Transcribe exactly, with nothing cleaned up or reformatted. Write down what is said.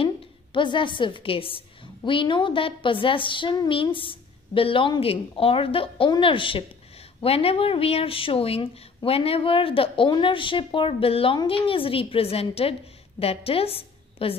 In possessive case. We know that possession means belonging or the ownership. Whenever we are showing, whenever the ownership or belonging is represented, that is possessive.